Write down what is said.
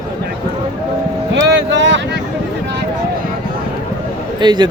এই যে।